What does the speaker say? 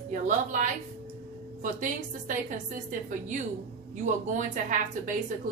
Your love life, for things to stay consistent for you, you are going to have to basically